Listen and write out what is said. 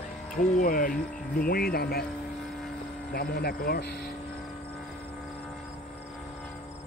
Trop loin dans mon approche.